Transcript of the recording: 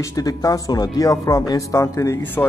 Değiştirdikten sonra diyafram, enstantane, ISO.